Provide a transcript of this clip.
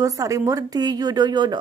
Harimurti Yudhoyono.